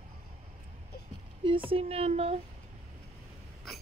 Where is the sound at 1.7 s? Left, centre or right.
Right.